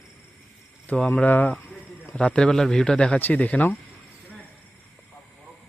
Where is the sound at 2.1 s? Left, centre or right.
Centre.